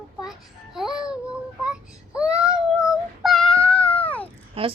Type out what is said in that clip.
ไปลงไปลงไป